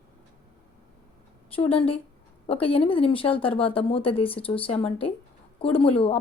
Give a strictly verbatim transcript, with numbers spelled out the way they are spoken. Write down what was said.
చూడండి, ఒక ఎనిమిది నిమిషాల తర్వాత మూత తీసి చూసామంటే కుడుములు.